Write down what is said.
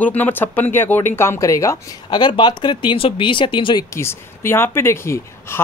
Group number 56 के according काम करेगा। अगर बात करें 320 या 321, तो यहाँ पे देखिए।